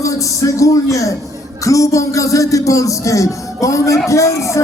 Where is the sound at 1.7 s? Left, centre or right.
Left.